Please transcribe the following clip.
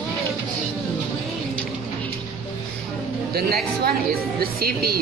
The next one is the CPU.